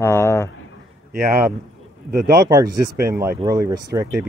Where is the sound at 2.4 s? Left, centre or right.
Centre.